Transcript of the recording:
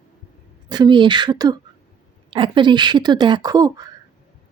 তুমি এসো তো, একবার এসে তো দেখো।